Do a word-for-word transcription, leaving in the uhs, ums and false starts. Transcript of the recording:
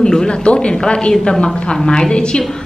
Tương đối là tốt nên các bác yên tâm mặc thoải mái dễ chịu.